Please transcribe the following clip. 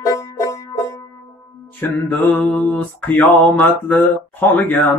Chin do'st qiyomatli qolgan.